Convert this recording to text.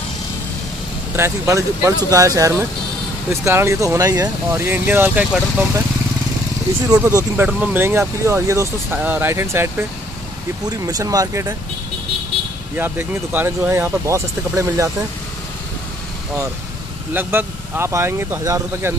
Traffic बढ़ चुका है शहर में, तो इस कारण ये तो होना ही है। और ये इंडियन ऑयल का एक पेट्रोल पंप है, इसी रोड पर 2-3 पेट्रोल पंप मिलेंगे आपके लिए। और ये दोस्तों right hand side पे ये पूरी मिशन मार्केट है। ये आप देखेंगे दुकानें जो है यहाँ पर बहुत सस्ते कपड़े मिल जाते हैं और लगभग आप आएंगे तो 1000 रुपये के अंदर।